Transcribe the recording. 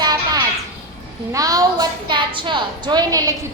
5, 9 વત્તા 6. જોઈને લખ્યું.